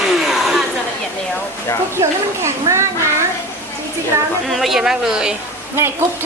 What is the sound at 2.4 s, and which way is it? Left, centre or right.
Children playing, right.